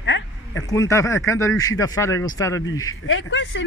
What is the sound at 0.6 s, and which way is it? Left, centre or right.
Speech, centre.